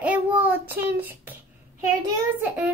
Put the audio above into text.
It will change hairdos.